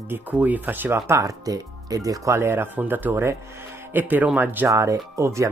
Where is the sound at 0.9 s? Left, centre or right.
Right.